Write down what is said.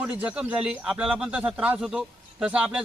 मोठी जखम झाली, आपल्याला पण तसा त्रास होतो, तसा आपल्या.